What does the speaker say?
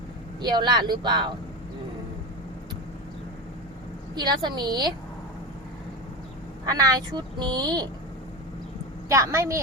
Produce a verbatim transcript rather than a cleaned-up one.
เยี่ยวลาดหรือเปล่า อืม พี่รัศมี พนายชุดนี้ จะไม่มี